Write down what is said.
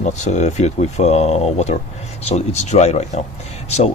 Not filled with water, so it's dry right now. So.